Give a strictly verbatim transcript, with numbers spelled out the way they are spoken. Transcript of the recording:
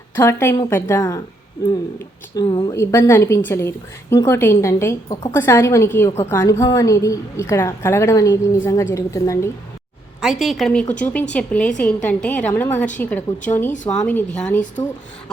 Third time పెద్ద ఇబ్బంది అనిపించలేదు. ఇంకోటి ఏంటంటే ఒక్కొక్కసారి మనకి ఒక్కొక్క అనుభవం అనేది ఇక్కడ కలగడం అనేది నిజంగా జరుగుతుందండి. అయితే ఇక్కడ మీకు చూపించే ప్లేస్ ఏంటంటే రమణ మహర్షి ఇక్కడ కూర్చొని స్వామిని ధ్యానిస్తూ.